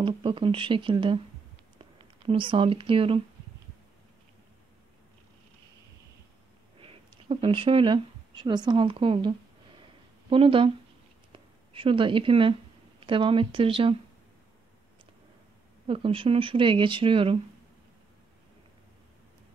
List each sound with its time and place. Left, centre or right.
0.0 s speech: centre
6.8 s speech: centre
10.3 s speech: centre
15.9 s speech: centre